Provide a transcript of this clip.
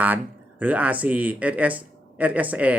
าน หรือ RCSS SSA